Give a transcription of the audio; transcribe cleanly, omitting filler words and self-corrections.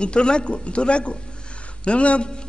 Torna aku, torna aku.